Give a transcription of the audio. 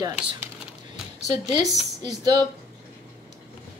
Does. So this is the